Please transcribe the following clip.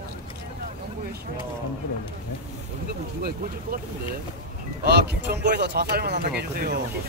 연구 열심히 하고. 근데 뭐 중간에 꺼질 것 같은데. 아, 김천고에서 자살만 안 하게 해주세요.